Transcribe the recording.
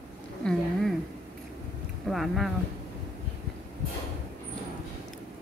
หวานมากเลย